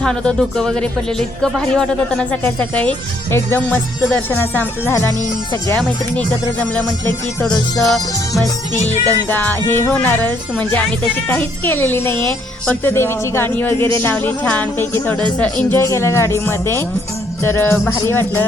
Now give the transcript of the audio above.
छान होतं, धुकं वगैरे पडलेलं, इतकं भारी वाटत होतं ना सकाळी सकाळी. एकदम मस्त दर्शन असं आमचं झालं आणि सगळ्या मैत्रिणी एकत्र जमलं म्हटलं की थोडंसं मस्ती दंगा हे होणारच. म्हणजे आम्ही तशी काहीच केलेली नाही आहे, फक्त देवीची गाणी वगैरे लावली, छानपैकी थोडंसं एन्जॉय केलं गाडीमध्ये, तर भारी वाटलं.